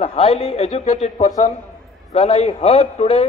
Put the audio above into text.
Highly educated person. When I heard today